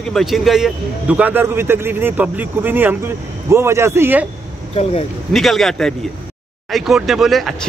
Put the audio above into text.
Machine का ये दुकानदार को भी तकलीफ नहीं, पब्लिक को भी नहीं, हमको भी, वो वजह से ये चल गए, निकल गया टाइप। ये हाई कोर्ट ने बोले अच्छी।